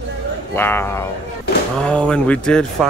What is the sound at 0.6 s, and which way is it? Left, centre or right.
Speech, centre.